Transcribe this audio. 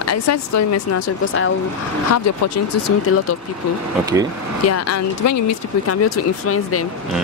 I decided to study medicine as well because I will have the opportunity to meet a lot of people. Okay. Yeah, and when you meet people, you can be able to influence them.